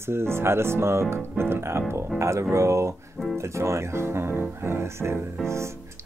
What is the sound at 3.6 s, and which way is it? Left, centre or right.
Speech, right.